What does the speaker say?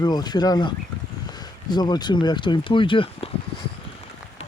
Była otwierana. Zobaczymy, jak to im pójdzie.